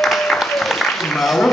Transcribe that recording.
Мало.